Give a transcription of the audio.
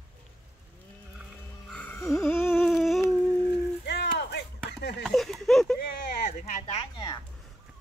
Yeah, được hai trái nha.